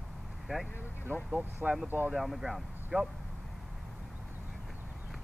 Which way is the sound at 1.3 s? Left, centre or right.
Right.